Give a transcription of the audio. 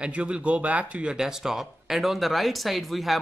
And you will go back to your desktop, and on the right side we have